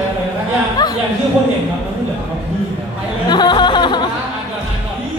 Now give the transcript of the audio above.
อย่างที่คนเห็นครับมันเหลือเขาพี่แล้ว ไปเลยอ่านก่อนอ่านก่อน